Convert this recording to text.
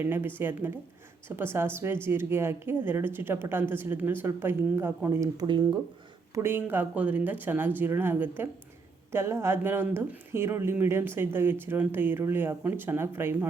ಎಣ್ಣೆ ಬಿಸಿ ಆದಮೇಲೆ ಸ್ವಲ್ಪ ಸಾಸಿವೆ, ಜೀರಿಗೆ ಹಾಕಿ ಅದೆರಡು ಚಿಟಪಟ ಅಂತ ಸಿಡಿದ್ಮೇಲೆ ಸ್ವಲ್ಪ ಹಿಂಗೆ ಹಾಕ್ಕೊಂಡಿದ್ದೀನಿ, ಪುಡಿ ಹಿಂಗು. ಪುಡಿ ಹಿಂಗೆ ಹಾಕೋದ್ರಿಂದ ಚೆನ್ನಾಗಿ ಜೀರ್ಣ ಆಗುತ್ತೆ. ಇದೆಲ್ಲ ಆದಮೇಲೆ ಒಂದು ಈರುಳ್ಳಿ, ಮೀಡಿಯಮ್ ಸೈಜ್ದಾಗಿ ಹೆಚ್ಚಿರುವಂಥ ಈರುಳ್ಳಿ ಹಾಕ್ಕೊಂಡು ಚೆನ್ನಾಗಿ ಫ್ರೈ.